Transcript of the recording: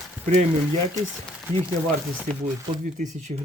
Преміум якість, їхня вартість буде по 2000 гривень.